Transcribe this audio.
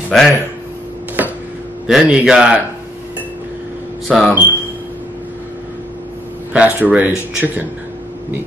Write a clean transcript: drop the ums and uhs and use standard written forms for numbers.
Bam. Then you got some pasture-raised chicken meat.